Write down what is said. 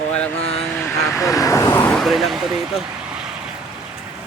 Walang mga apple. Libre lang to dito.